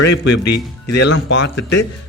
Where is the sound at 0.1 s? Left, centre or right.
Left.